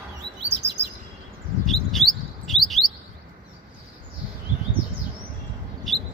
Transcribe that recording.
(no speech)